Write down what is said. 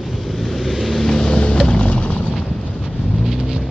(no speech)